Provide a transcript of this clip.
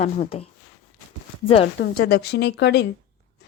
होते. जर तुमच्या दक्षिणेकडील.